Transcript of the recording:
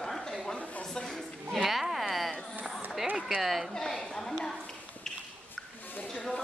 Aren't they wonderful singers? Yes, very good. Okay, coming up. Get your little